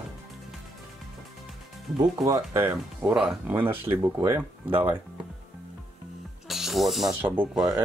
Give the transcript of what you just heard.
Буква М. Ура, мы нашли букву М. Давай. Вот наша буква.